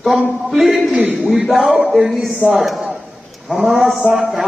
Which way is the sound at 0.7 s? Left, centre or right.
Centre.